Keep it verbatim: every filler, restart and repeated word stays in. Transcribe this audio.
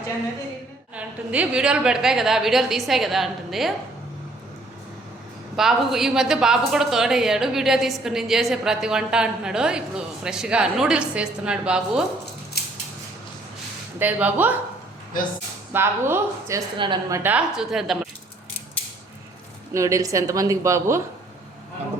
అంటుంది. వీడియోలు పెడతాయి కదా, వీడియోలు తీసాయి కదా అంటుంది. బాబు ఈ మధ్య బాబు కూడా తోడయ్యాడు. వీడియో తీసుకుని నేను చేసే ప్రతి వంట అంటున్నాడు. ఇప్పుడు ఫ్రెష్గా నూడిల్స్ చేస్తున్నాడు బాబు. అంటే బాబు? ఎస్. బాబు చేస్తున్నాడు అనమాట. చూసేద్దాం నూడిల్స్ ఎంతమందికి బాబు?